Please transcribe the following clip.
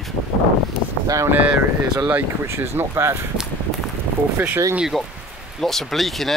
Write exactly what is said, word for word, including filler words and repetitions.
Down there is a lake which is not bad for fishing. You've got lots of bleak in there.